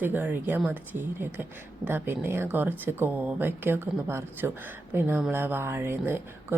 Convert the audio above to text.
കഴുകിയാൽ മതി ചീരയൊക്കെ. ഇതാ പിന്നെ ഞാൻ കുറച്ച് കോവയ്ക്കൊക്കെ ഒന്ന് പറിച്ചു. പിന്നെ നമ്മളെ വാഴയിൽ നിന്ന്.